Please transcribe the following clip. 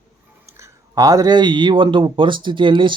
ಆದರೆ ಈ ಒಂದು ಪರಿಸ್ಥಿತಿಯಲ್ಲಿ.